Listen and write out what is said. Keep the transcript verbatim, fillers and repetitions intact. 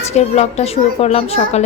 আজকের ব্লগটা শুরু করলাম সকালে।